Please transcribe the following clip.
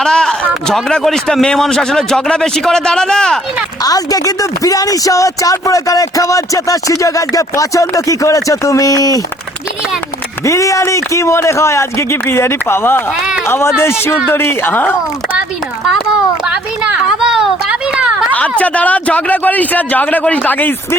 তারা ঝগড়া করিস না, মেয়ে মানুষ আসলে ঝগড়া বেশি করে, দাঁড়া না। আজকে কিন্তু বিরিয়ানি সহ চার প্রকারের খাবার জেতার সুযোগ। আজকে পছন্দ কি করেছো তুমি? বিরিয়ানি। বিরিয়ানি। কি মনে হয় আজকে কি বিরিয়ানি পাবা? হ্যাঁ। আমাদের সুন্দরী, হ্যাঁ। পাবি না। পাবো। পাবি না। পাবো। পাবি না। আচ্ছা দাঁড়া, ঝগড়া করিস না, ঝগড়া করিস না, আগে স্পিড।